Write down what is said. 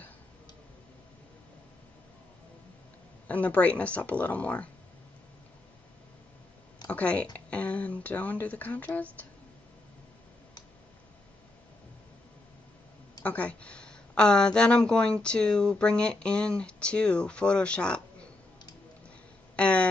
And the brightness up a little more. Okay, and do I want to do the contrast? Okay. Then I'm going to bring it into Photoshop. And